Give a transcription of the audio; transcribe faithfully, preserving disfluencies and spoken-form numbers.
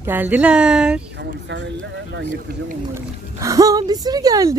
Geldiler. Tamam sen elleme, ben getireceğim onları. Bir sürü geldi.